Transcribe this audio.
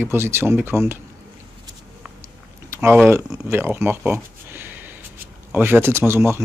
Position bekommt. Aber wäre auch machbar. Aber ich werde es jetzt mal so machen.